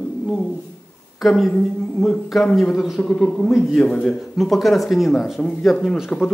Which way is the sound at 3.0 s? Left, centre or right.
Centre.